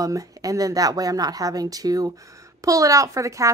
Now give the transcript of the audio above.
And then that way I'm not having to pull it out for the cash.